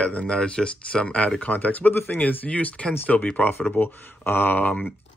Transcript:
Then there's just some added context. But the thing is, used can still be profitable.